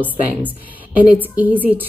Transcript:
Things. And it's easy